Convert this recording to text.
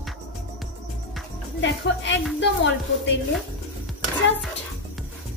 দেখো একদম অল্প তেলে জাস্ট।